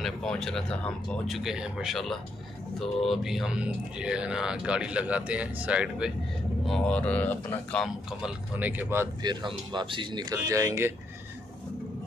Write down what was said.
पहुंचना था, हम पहुंच चुके हैं माशाअल्लाह। तो अभी हम जो है ना गाड़ी लगाते हैं साइड पे और अपना काम मुकम्मल होने के बाद फिर हम वापसी निकल जाएंगे।